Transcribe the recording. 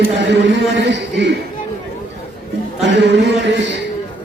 তাদের অলিওয়ারিশ, তাদের অলিওয়ারিশ।